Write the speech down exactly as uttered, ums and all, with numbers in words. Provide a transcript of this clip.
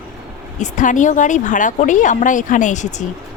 স্থানীয় গাড়ি ভাড়া করেই আমরা এখানে এসেছি।